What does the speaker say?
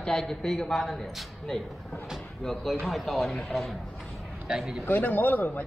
ចែកជាពីរក៏បានដែរនេះយកអង្គុយមកឲ្យតនេះមកក្រុមចែកគ្នាជា អង្គុយហ្នឹងមកលោកគ្រូ។